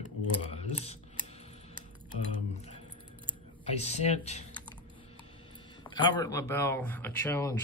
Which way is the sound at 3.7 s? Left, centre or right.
Left.